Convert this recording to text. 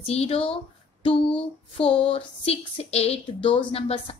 0, 2, 4, 6, 8, those numbers.